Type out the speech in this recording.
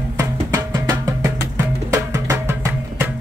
(no speech)